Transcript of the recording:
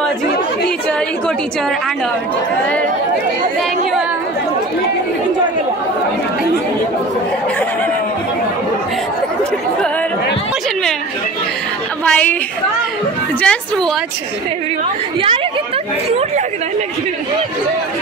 Teacher, eco teacher and art teacher. Thank you ma'am. Sir motion में भाई just watch everyone. यार ये कितना क्यूट लग रहा है लग।